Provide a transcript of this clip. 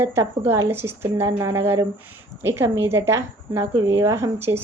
తప్పుగా ఆలోచిస్తున్నారు నాన్నగారు. ఇక మీదట నాకు వివాహం చేసి.